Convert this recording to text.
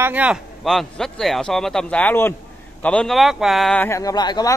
Bác nhá. Vâng, rất rẻ so với tầm giá luôn. Cảm ơn các bác và hẹn gặp lại các bác.